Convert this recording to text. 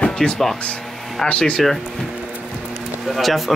Juicebox. Ashley's here. Jeff.